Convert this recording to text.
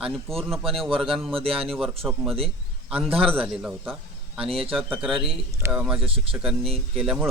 आणि पूर्णपणे वर्गांमध्ये आणि वर्कशॉपमध्ये अंधार झालेला होता आणि याच्या तक्रारी माझ्या शिक्षकांनी केल्यामुळं.